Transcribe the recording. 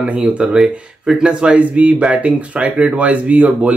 नहीं उतर रहे, फिटनेस वाइज भी, batting strike rate wise भी और बॉलिंग।